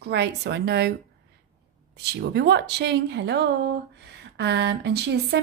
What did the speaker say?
Great, so I know she will be watching. Hello. And she has sent